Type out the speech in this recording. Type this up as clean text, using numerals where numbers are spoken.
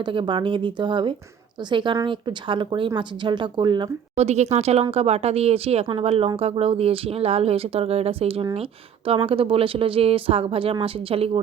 তাকে বানিয়ে দিতে হবে। তো সেই কারণে একটু ঝাল করেই মাছের ঝালটা করলাম। ওদিকে কাঁচা লঙ্কা বাটা দিয়েছি, এখন আবার লঙ্কা গুঁড়োও দিয়েছি, লাল হয়েছে তরকারিটা সেই জন্যেই। তো আমাকে তো বলেছিলো যে শাক ভাজা মাছের ঝালই।